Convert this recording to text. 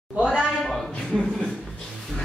Hodaj!